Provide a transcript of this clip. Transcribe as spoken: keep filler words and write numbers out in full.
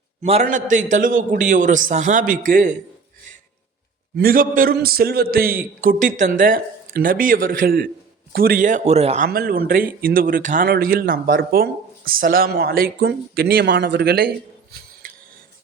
மரணத்தை தழுவக்கூடிய ஒரு சஹாபிக்கு மிக பெரும் செல்வத்தை கொட்டி தந்த நபி அவர்கள் கூறிய ஒரு அமல் ஒன்றை இந்த ஒரு காணொளியில் நாம் பார்ப்போம். அஸ்ஸலாமு அலைக்கும் கண்ணியமானவர்களே.